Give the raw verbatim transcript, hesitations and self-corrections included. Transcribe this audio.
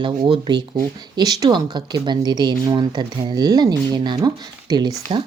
ಓದಬೇಕು, ಎಷ್ಟು ಅಂಕಕ್ಕೆ ಬಂದಿದೆ ಎನ್ನುವಂಥದ್ದನ್ನೆಲ್ಲ ನಿಮಗೆ ನಾನು ತಿಳಿಸ್ತಾ.